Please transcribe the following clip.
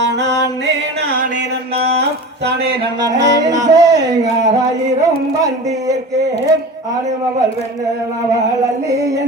நானே நானே நன்னா தானே நன்னா. ஆயிரம் பண்டியர்க்கே ஆணுமவள் வெண்ணுமவள் அல்லி.